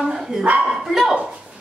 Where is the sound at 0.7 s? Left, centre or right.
Centre.